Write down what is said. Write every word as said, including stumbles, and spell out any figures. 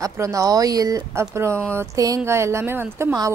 அப்புறம் அந்த ஆயில், அப்புறம் தேங்காய் எல்லாமே வந்துட்டு மாவு.